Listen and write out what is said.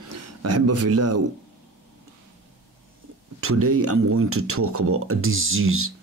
Ahibba fillah, today I'm going to talk about a disease.